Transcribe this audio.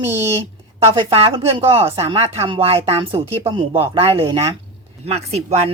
มีเตาไฟฟ้าเพื่อนๆก็สามารถทำไวน์ตามสูตรที่ป้าหมูบอกได้เลยนะ หมัก10 วัน